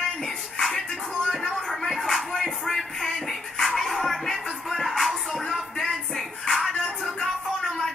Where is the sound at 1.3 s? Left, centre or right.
Centre.